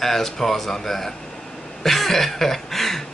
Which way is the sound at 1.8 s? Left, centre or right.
Centre.